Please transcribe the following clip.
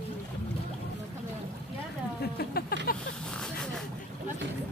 やだ。